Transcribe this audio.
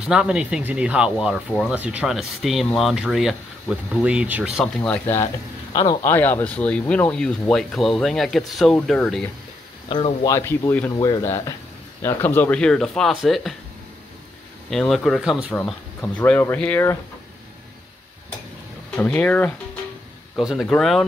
There's not many things you need hot water for unless you're trying to steam laundry with bleach or something like that. We don't use white clothing. That gets so dirty. I don't know why people even wear that. Now it comes over here to the faucet, and look where it comes from. It comes right over here. From here, goes in the ground.